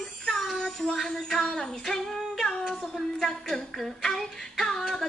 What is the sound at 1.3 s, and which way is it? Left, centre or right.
Female singing, centre.